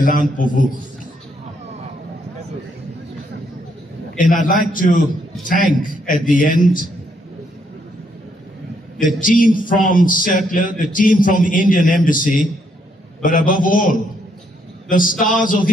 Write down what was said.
Elan pour vous. And I'd like to thank at the end the team from Cercle, the team from Indian Embassy, but above all, the stars of